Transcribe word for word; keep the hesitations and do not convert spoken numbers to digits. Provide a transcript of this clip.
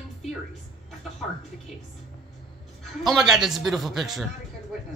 Theories at the heart of the case. Oh my God, that's a beautiful picture.